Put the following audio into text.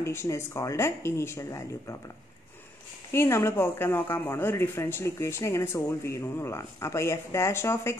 Condition is called initial value problem. ഇനി നമ്മൾ നോക്കാൻ പോകുന്നത് ഒരു ഡിഫറൻഷ്യൽ ഇക്വേഷൻ എങ്ങനെ സോൾവ് ചെയ്യണു എന്നുള്ളതാണ്. അപ്പോൾ F dash of X.